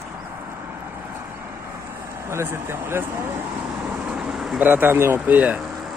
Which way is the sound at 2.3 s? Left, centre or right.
Right.